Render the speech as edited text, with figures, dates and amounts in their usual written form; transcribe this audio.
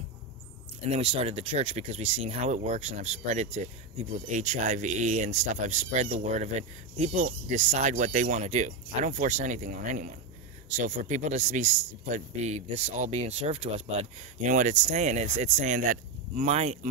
And then we started the church because we've seen how it works, and I've spread it to people with HIV and stuff. I've spread the word of it. People decide what they want to do. I don't force anything on anyone. So for people to be this all being served to us, bud, you know what it's saying? It's saying that my